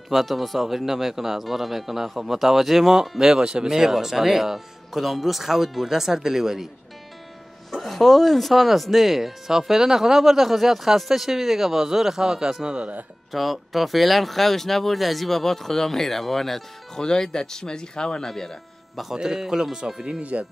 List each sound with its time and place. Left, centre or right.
0.1 s a man's voice: centre
7.7 s a man's voice: centre
13.3 s a man's voice: centre
19.1 s speech: centre
20.1 s speech: right